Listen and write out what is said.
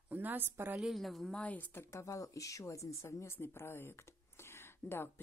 У нас параллельно в мае стартовал еще один совместный проект. Да,